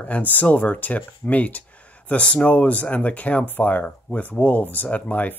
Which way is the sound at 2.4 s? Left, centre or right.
Left.